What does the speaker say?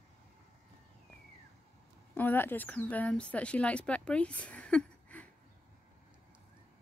Oh, that just confirms that she likes blackberries.